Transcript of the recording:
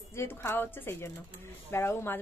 যেহেতু খাওয়া হচ্ছে সেই জন্য। বেড়াবো মাছ।